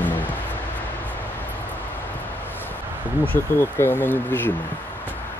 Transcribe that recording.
Потому что эта лодка, она недвижимая.